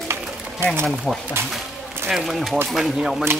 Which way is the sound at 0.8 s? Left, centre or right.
Centre.